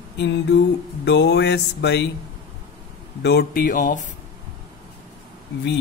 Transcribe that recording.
Into dou S by dou t of V.